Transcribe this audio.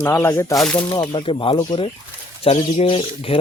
না লাগে তার জন্য আপনাকে ভালো করে চারিদিকে ঘেরা।